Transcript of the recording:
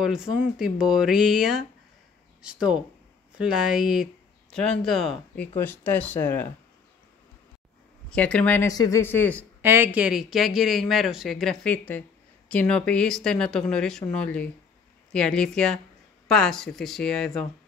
Ακολουθούν την πορεία στο Flight 24. Για κρυμμένες ειδήσεις, έγκαιρη και έγκυρη ενημέρωση, εγγραφείτε, κοινοποιήστε να το γνωρίσουν όλοι. Η αλήθεια, πάση θυσία εδώ.